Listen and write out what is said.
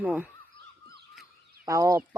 Pao.